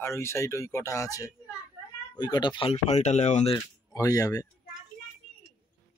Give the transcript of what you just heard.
আর ওই সাইড ওই কটা আছে, ওই কটা ফালটালে আমাদের হয়ে যাবে।